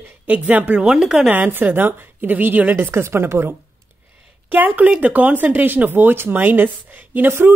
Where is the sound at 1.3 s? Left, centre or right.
Right.